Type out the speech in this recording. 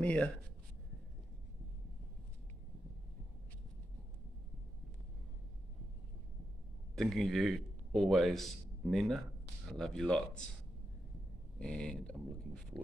Mia. Thinking of you always, Nina. I love you lots. And I'm looking forward.